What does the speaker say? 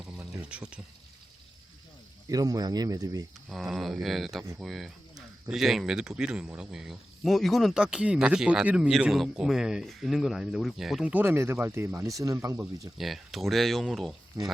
잠깐만요. 예. 초점. 이런 모양의 매듭이 아, 예, 딱 보여요. 그렇게 이게 매듭법 이름이 뭐라고요, 이거? 뭐 이거는 딱히 매듭법 이름이 지금 이름은 없고. 예, 있는 건 아닙니다. 우리 예. 보통 도래 매듭할 때 많이 쓰는 방법이죠. 예, 도래용으로. 예.